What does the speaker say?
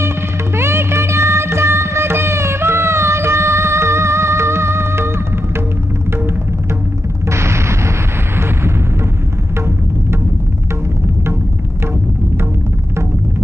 भेटण्या चांग देवाला.